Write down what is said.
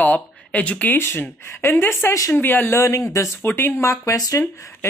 Education. In this session, we are learning this 14th mark question.